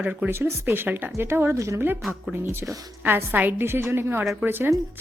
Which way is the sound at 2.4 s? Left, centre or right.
Right.